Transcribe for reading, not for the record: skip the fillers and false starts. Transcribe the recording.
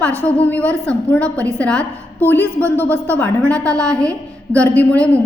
पार्श्वभूमीवर संपूर्ण परिसरात पोलीस बंदोबस्त वाढवण्यात आला आहे. गर्दीमुळे.